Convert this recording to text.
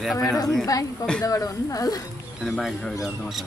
बाँकी कविताबाट भन्नु न। अनि बाँकी कविताहरू त।